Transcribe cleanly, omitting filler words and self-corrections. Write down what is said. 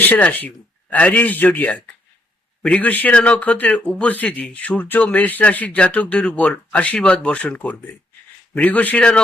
রাশি অ্যারিস জোডিয়াক। মৃগশিরা নক্ষত্রের উপস্থিতি সূর্য মেষ রাশির জাতকদের উপর আশীর্বাদ বর্ষণ করবে। মৃগশিরা।